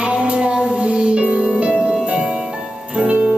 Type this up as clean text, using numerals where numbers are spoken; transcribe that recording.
I love you.